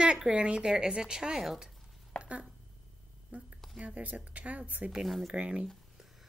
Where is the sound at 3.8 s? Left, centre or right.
Right.